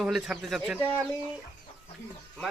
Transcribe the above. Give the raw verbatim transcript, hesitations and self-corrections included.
হলে ছাড়তে চাচ্ছেন? এটা আমি।